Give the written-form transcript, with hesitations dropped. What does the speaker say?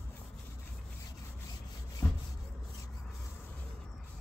(no speech)